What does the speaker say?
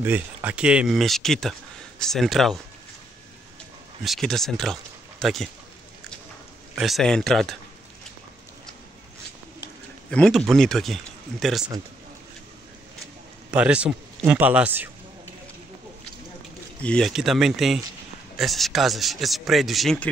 Aqui é Mesquita Central. Mesquita Central. Tá aqui. Essa é a entrada. É muito bonito aqui. Interessante. Parece um palácio. E aqui também tem essas casas, esses prédios incríveis.